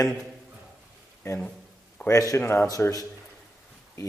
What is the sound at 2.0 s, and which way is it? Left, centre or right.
Speech, left.